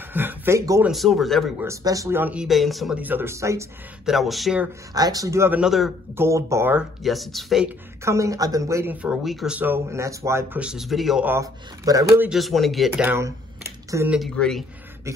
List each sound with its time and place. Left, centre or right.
0.1 s speech: centre
1.7 s speech: centre
4.9 s speech: centre